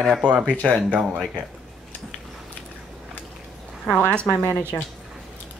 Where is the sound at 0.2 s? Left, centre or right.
Centre.